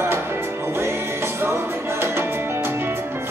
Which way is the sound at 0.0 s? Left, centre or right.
Right.